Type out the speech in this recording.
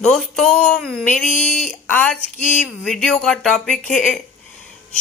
दोस्तों, मेरी आज की वीडियो का टॉपिक है।